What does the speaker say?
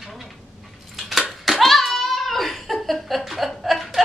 Oh!